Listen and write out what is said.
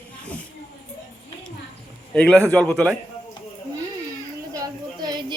এই গ্লাসে জল বোতলায়। জল বোতল। এই যে।